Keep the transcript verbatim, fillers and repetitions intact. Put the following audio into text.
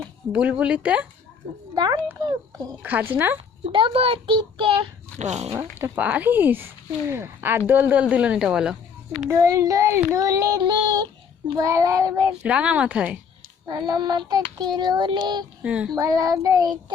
বুলবুলিতে? ডান দিতে। খাজনা? ডবটিতে। বাবা, এটা পারিস। আর দোল দোল দুলনিটা বলো। দোল দোল দুলিনি বলার রাঙা মাথায়। মাথা তিলুনি। হুম। বলার।